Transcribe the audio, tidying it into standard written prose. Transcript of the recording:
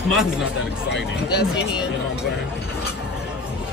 Mine's not that exciting. That's your hand. You know what I'm saying?